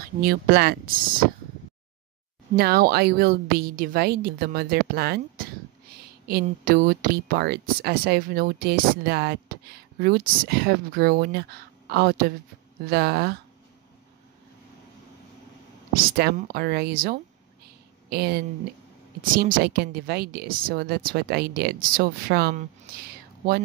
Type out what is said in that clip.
new plants. Now I will be dividing the mother plant into three parts, as I've noticed that roots have grown out of the stem or rhizome, and it seems I can divide this, so that's what I did. So from one